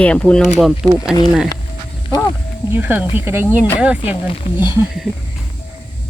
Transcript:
มพูนน้องบอมปลูกอันนี้มา โอ้อยู่เถิงพี่ก็ได้ยินเด้อเสียงดนตรี